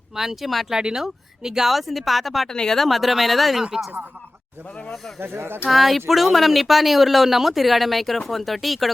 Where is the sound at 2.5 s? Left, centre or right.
Centre.